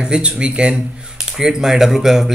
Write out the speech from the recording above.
Which we can create my WPF.